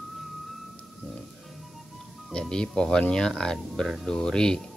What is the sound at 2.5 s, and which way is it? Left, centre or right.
Speech, centre.